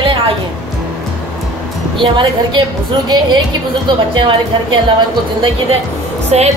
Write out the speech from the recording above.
आइए, ये हमारे घर के बुजुर्ग हैं, एक ही बुजुर्ग तो बच्चे हमारे घर के, अल्लाह उनको ज़िंदगी दे, सेहत।